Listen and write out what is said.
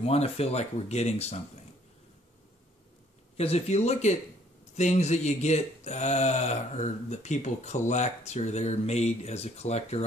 Want to feel like we're getting something. Because if you look at things that you get or that people collect or they're made as a collector